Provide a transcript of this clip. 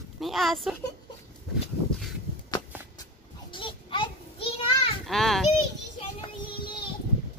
May aso. Gina! Ah.